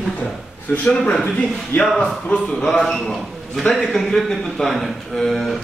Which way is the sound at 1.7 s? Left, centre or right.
Left.